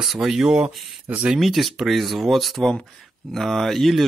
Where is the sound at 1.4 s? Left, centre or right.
Centre.